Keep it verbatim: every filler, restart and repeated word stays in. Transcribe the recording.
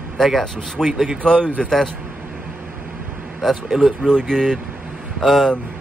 They got some sweet looking clothes. If that's, that's, it looks really good. Um,